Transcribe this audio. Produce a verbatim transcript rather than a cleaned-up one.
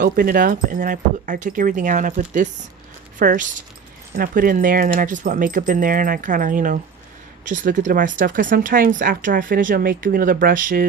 Open it up, and then I put I took everything out and I put this first, and I put it in there, and then I just put makeup in there, and I kind of, you know, just look through my stuff, because sometimes after I finish your makeup, you know, the brushes.